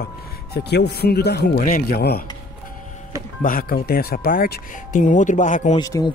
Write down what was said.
Esse aqui é o fundo da rua, né, Miguel? Ó. Barracão tem essa parte. Tem um outro barracão onde tem um